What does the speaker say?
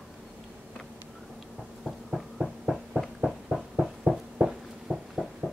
(no speech)